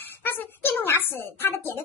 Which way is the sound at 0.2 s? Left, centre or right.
Left.